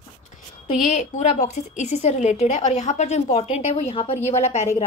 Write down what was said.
तो ये पूरा बॉक्सेस इसी से रिलेटेड है। और यहाँ पर जो इंपॉर्टेंट है वो यहाँ पर ये वाला पैराग्राफ।